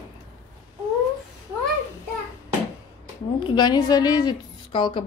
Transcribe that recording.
Ну, туда не залезет. Скалка.